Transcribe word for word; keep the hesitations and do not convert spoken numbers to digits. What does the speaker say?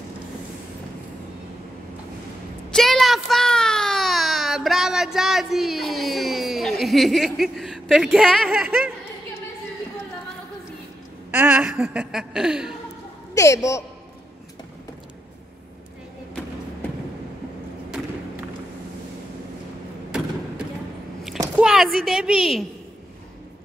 Ce la fa! Brava Giadi! Perché? Perché ho messo con la mano così. Ah. Debo. Quasi, Debi.